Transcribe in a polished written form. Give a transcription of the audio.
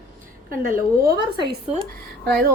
കണ്ടല്ലോ, over size, അതായത്.